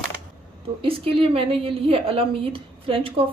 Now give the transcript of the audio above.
तो इसके लिए मैंने ये ली है अलामीद फ्रेंच कॉफ़ी।